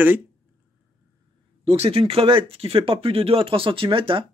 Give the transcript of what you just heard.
Donc c'est une crevette qui fait pas plus de 2 à 3 cm. Hein.